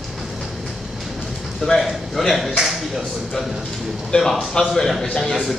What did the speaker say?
对不对？有两个相异的实根，对吧？它是不是有两个相异的实